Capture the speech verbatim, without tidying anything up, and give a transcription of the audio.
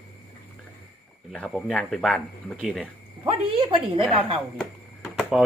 นี่แหละครับผมย่างไปบ้านเมื่อกี้เนี่ย พอดีพอดีเลยบ่าวเฒ่านี่ พอ